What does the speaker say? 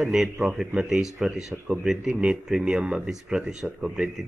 Net प्रफिटमा 23% को वृद्धि, net प्रिमियममा 20% को वृद्धि।